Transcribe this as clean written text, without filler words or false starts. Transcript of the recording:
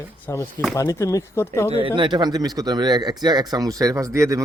চামচ কি পানিতে মিক্স করতে হবে? না, এটা পানিতে মিক্স করতে হবে। এক চামচ 4-5 দিয়ে দেবেন।